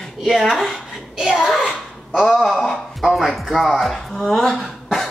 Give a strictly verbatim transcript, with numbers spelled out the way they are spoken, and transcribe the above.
Yeah, yeah. Oh, oh my God. Huh?